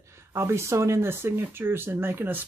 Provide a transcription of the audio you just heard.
I'll be sewing in the signatures and making a